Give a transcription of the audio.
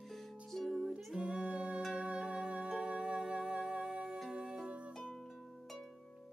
Today.